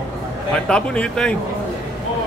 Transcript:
Mas tá bonito, hein?